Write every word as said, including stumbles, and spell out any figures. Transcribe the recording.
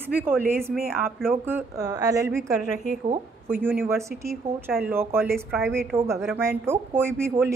भी कॉलेज में आप लोग L L B कर रहे हो, वो यूनिवर्सिटी हो, चाहे law college private हो, गवर्नमेंट हो, कोई भी हो।